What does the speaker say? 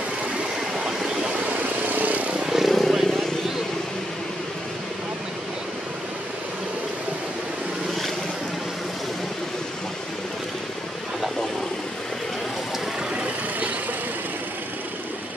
ដាក់ដងមក។